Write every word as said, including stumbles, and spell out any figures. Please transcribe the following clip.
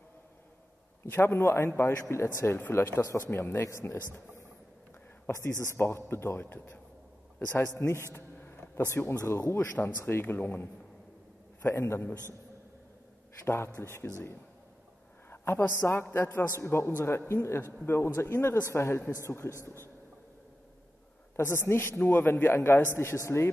Ich habe nur ein Beispiel erzählt, vielleicht das, was mir am nächsten ist, was dieses Wort bedeutet. Es heißt nicht, dass wir unsere Ruhestandsregelungen verändern müssen, staatlich gesehen. Aber es sagt etwas über, unsere, über unser inneres Verhältnis zu Christus. Dass es nicht nur, wenn wir ein geistliches Leben